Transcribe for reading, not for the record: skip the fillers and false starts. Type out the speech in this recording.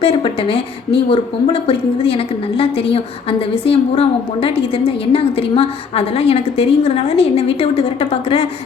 எப்பேற்பட்டவன், நீ ஒரு பொம்பளை பொறிக்குங்கிறது எனக்கு நல்லா தெரியும். அந்த விஷயம் பூரா உன் பொண்டாட்டிக்கு தெரிஞ்சால் என்னாகும் தெரியுமா? அதெல்லாம் எனக்கு தெரியுங்கிறனால தானே என்னை வீட்டை விட்டு விரட்ட பார்க்குற.